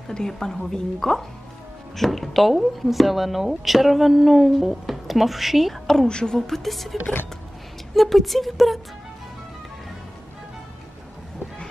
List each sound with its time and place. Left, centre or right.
0.3 s speech: centre
6.0 s speech: centre